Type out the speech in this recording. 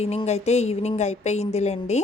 Cleaning అయితే evening అయిపోయిందిలేండి.